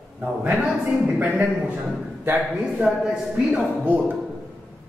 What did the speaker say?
Now when I am saying dependent motion, that means that the speed of boat